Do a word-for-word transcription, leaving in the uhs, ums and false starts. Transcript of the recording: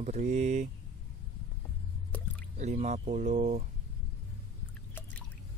Beri lima puluh.